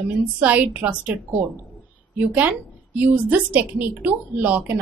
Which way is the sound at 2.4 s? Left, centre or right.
Centre.